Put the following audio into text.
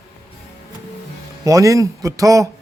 원인부터.